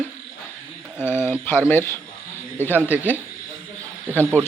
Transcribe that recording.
ফার্মের এখান থেকে এখান পর্যন্ত।